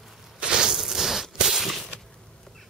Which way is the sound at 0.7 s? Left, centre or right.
Centre.